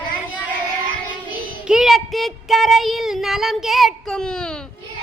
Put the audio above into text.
கிழக்கு கரையில் நலம் கேட்கும்.